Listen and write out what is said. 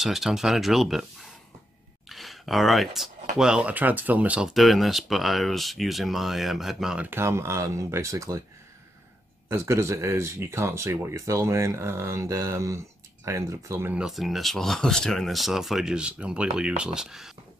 So it's time to find a drill bit. Alright, well, I tried to film myself doing this, but I was using my head-mounted cam, and basically, as good as it is, you can't see what you're filming, and I ended up filming nothingness while I was doing this, so that footage is completely useless.